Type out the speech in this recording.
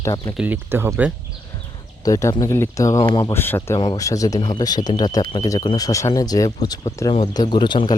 এটা আপনাকে লিখতে হবে। তো এটা আপনাকে লিখতে হবে অমাবস্যাতে। অমাবস্যা যেদিন হবে সেদিন রাতে আপনাকে যে কোনো শ্মশানে যেয়ে ভোজপত্রের মধ্যে গুরুচন।